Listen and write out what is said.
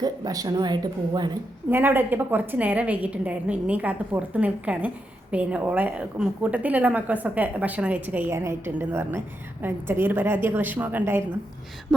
ഭക്ഷണവുമായിട്ട് പോവുകയാണ്. ഞാൻ അവിടെ എത്തിയപ്പോൾ കുറച്ച് നേരം വൈകിട്ടുണ്ടായിരുന്നു. ഇനിയും കാത്ത് പുറത്ത് നിൽക്കുകയാണ്. പിന്നെ ഓളെ കൂട്ടത്തിലുള്ള മക്കൾസൊക്കെ ഭക്ഷണം കഴിച്ച് കഴിയാനായിട്ടുണ്ടെന്ന് പറഞ്ഞ് ചെറിയൊരു പരാതിയൊക്കെ വിഷമമൊക്കെ ഉണ്ടായിരുന്നു.